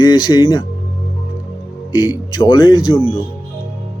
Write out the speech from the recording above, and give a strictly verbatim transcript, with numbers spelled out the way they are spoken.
এসেই না এই জলের জন্য।